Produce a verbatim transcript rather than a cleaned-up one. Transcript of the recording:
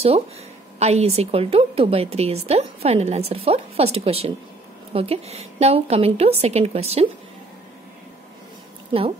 So I is equal to two by three is the final answer for first question. Okay, now coming to second question. Now